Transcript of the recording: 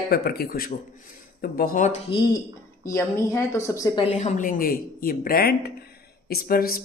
Paper की खुशबू तो बहुत ही यम्मी है। तो सबसे पहले हम लेंगे ये ब्रेड, इस पर।